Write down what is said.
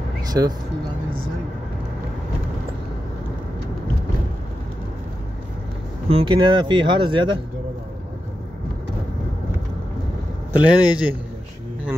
شوف. عامل إزاي؟ ممكن هنا في حارة زيادة. طلع هنا يجي.